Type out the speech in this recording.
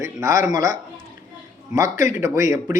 நார்மலாக மக்கள்கிட்ட போய் எப்படி.